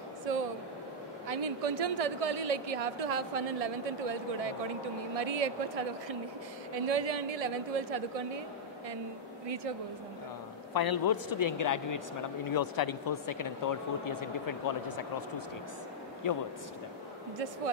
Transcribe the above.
So I mean, కొంచెం చదువుకోవాలి. Like, you have to have fun in 11th and 12th కూడా, according to me. మరీ ఎక్కువ చదవకండి, enjoy చేయండి. 11th 12th చదువుకోండి and reach your goals. Final words to the young graduates, madam, in your studying first, second and third, fourth years in different colleges across two states. Your words to them. Just.